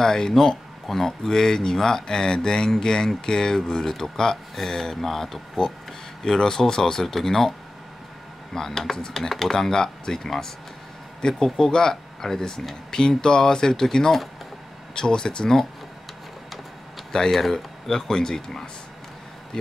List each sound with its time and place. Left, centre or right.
0.0 s speech: centre
8.5 s speech: centre
17.1 s speech: centre